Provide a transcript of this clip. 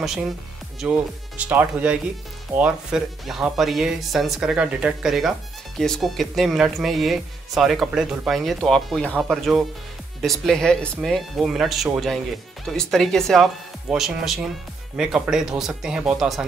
Machine जो start हो जाएगी और फिर यहाँ पर ये सेंस करेगा, डिटेक्ट करेगा कि इसको कितने मिनट में ये सारे कपड़े धुल पाएंगे। तो आपको यहाँ पर जो डिस्प्ले है इसमें वो मिनट शो हो जाएंगे। तो इस तरीके से आप वॉशिंग मशीन में कपड़े धो सकते हैं बहुत आसानी।